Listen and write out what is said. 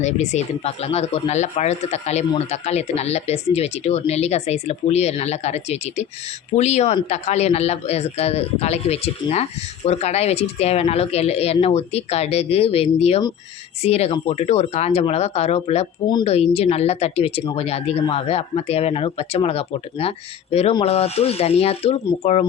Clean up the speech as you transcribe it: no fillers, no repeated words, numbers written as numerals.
அதை எப்படி செய்யுதுன்னு பார்க்கலாங்க. அதுக்கு ஒரு நல்ல பழுத்த தக்காளி 3 தக்காளி எடுத்து நல்லா பிசைஞ்சு வச்சுட்டு, ஒரு நெல்லிக்காய் சைஸில் புளியை நல்லா கரைச்சி வச்சுட்டு, புளியும் அந்த தக்காளியை நல்லா கலக்கி வச்சுக்கோங்க. ஒரு கடாய் வச்சுக்கிட்டு தேவையான அளவுக்கு எண்ணெய் ஊற்றி கடுகு, வெந்தயம், சீரகம் போட்டுட்டு ஒரு காஞ்ச மிளகா, கருவேப்பிலை, பூண்டு, இஞ்சி நல்லா தட்டி வச்சுக்கோங்க கொஞ்சம் அதிகமாகவே. அப்புறமா தேவையான அளவுக்கு பச்சை மிளகா போட்டுக்கோங்க. வெறும் மிளகாத்தூள், தனியாத்தூள், குழம்பு.